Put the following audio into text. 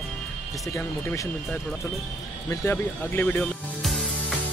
जिससे कि हमें मोटिवेशन मिलता है थोड़ा। चलो मिलते हैं अभी अगले वीडियो में।